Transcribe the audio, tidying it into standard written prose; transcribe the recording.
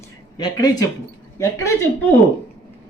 ఎక్కడే చెప్పు, ఎక్కడే చెప్పు.